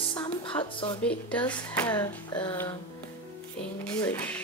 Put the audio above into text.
Some parts of it does have English.